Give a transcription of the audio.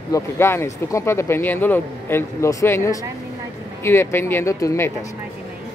Lo que ganes. Tú compras dependiendo los sueños y dependiendo tus metas.